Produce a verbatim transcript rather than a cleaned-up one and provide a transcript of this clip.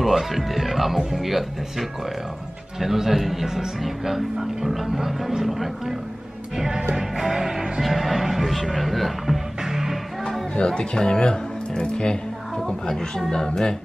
왔을 때 아마 공개가 다 됐을 거예요. 제노 사진이 있었으니까 이걸로 한번 해보도록 할게요. 자, 보시면은 제가 어떻게 하냐면 이렇게 조금 봐주신 다음에.